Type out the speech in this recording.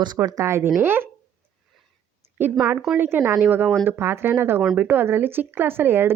ತೋರಿಸ್ಕೊಡ್ತಾ ಇದ್ದೀನಿ. ಇದು ಮಾಡ್ಕೊಳ್ಳಿಕ್ಕೆ ನಾನಿವಾಗ ಒಂದು ಪಾತ್ರೆನ ತೊಗೊಂಡ್ಬಿಟ್ಟು ಅದರಲ್ಲಿ ಚಿಕ್ಕ ಗ್ಲಾಸಲ್ಲಿ 2.